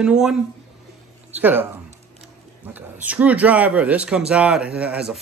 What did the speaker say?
One. It's got a screwdriver. This comes out. It has a